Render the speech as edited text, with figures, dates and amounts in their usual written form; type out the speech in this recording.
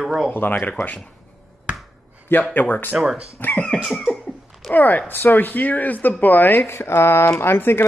Roll. Hold on, I got a question. Yep, it works. It works. All right, so here is the bike. I'm thinking